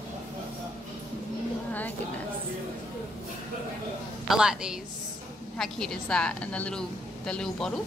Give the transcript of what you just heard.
My goodness. I like these. How cute is that? And the little bottle.